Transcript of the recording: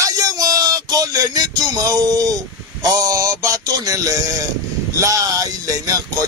Ayé wọn kò lè nítumọ̀ o, ọba tó nílẹ̀ la ilẹ̀ náà kọjá.